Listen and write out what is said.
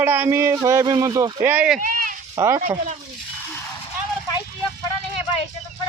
आम्ही सोयाबीन म्हणतो. हे आहे हा. काहीच एक फळा नाही आहे बा, याच्यात. फळा.